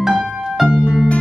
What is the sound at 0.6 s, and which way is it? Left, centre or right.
Music, centre.